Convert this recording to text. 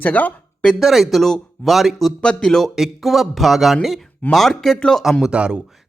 పెద్ద రైతులు వారి ఉత్పత్తిలో ఎక్కువ భాగాన్ని మార్కెట్లో అమ్ముతారు.